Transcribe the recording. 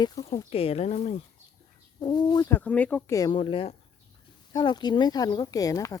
ก็คงแก่แล้วนะมั้ย โอ้ยผักขะเม็กก็แก่หมดแล้ว ถ้าเรากินไม่ทันก็แก่นะผัก